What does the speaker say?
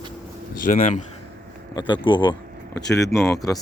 Женем отакого очередного.